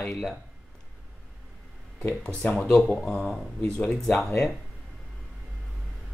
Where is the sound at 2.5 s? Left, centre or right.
Centre.